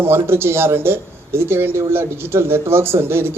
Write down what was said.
Monitor ചെയ്യാറുണ്ട്. ഇതിക്ക് വേണ്ടിയുള്ള ഡിജിറ്റൽ നെറ്റ്വർക്ക്സ് ഉണ്ട്. ഇതിക്ക്.